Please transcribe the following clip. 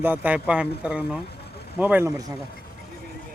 दात आहे. पहा मित्रांनो, मोबाईल नंबर सांगा.